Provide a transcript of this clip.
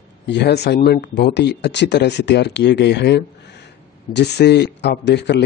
यह असाइनमेंट बहुत ही अच्छी तरह से तैयार किए गए हैं, जिससे आप देखकर।